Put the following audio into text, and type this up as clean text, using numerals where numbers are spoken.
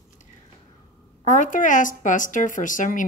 Arthur asked Buster for some